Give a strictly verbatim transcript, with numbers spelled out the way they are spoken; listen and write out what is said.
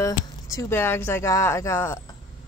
The two bags I got, I got.